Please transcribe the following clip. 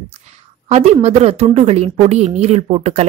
அதிமதுர துண்டுகளின் பொடியை நீரில் போட்டு.